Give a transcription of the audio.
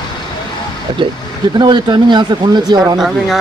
अच्छा, कितने बजे टाइमिंग यहाँ से खुलने की और आने की? टाइमिंग है।